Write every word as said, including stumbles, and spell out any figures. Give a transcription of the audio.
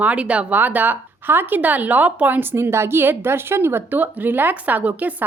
ಮಾಡಿದ ವಾದ, ಹಾಕಿದ ಲಾ ಪಾಯಿಂಟ್ಸ್ನಿಂದಾಗಿಯೇ ದರ್ಶನ್ ಇವತ್ತು ರಿಲ್ಯಾಕ್ಸ್ ಆಗೋಕೆ.